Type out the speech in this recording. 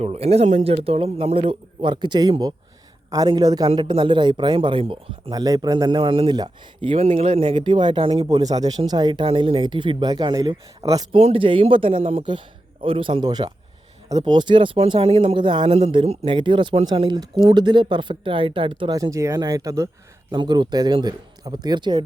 എന്നെ സംബന്ധിച്ചിടത്തോളം നമ്മളൊരു വർക്ക് ചെയ്യുമ്പോൾ ആരെങ്കിലും അത് കണ്ടിട്ട് നല്ലൊരു അഭിപ്രായം പറയുമ്പോൾ, നല്ല അഭിപ്രായം തന്നെ വേണമെന്നില്ല, ഈവൻ നിങ്ങൾ നെഗറ്റീവായിട്ടാണെങ്കിൽ പോലും, സജഷൻസ് ആയിട്ടാണെങ്കിലും നെഗറ്റീവ് ഫീഡ്ബാക്ക് ആണെങ്കിലും റെസ്പോണ്ട് ചെയ്യുമ്പോൾ തന്നെ നമുക്ക് ഒരു സന്തോഷമാണ്. അത് പോസിറ്റീവ് റെസ്പോൺസ് ആണെങ്കിൽ നമുക്കത് ആനന്ദം തരും. നെഗറ്റീവ് റെസ്പോൺസ് ആണെങ്കിൽ കൂടുതൽ പെർഫെക്റ്റ് ആയിട്ട് അടുത്ത പ്രാവശ്യം ചെയ്യാനായിട്ടത് നമുക്കൊരു ഉത്തേജകം തരും. അപ്പോൾ തീർച്ചയായിട്ടും.